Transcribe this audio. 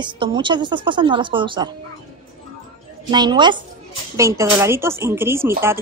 Esto, muchas de estas cosas no las puedo usar. Nine West, 20 dolaritos en gris, mitad.